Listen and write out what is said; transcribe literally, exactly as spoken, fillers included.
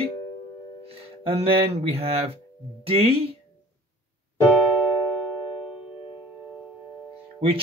And then we have D, which